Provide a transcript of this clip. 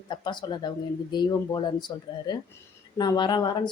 தப்பாக சொல்லாத, அவங்க எனக்கு தெய்வம் போலன்னு சொல்கிறாரு. நான் வரேன் வரேன்னு.